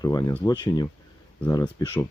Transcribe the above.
Викривання злочинів. Зараз пішов.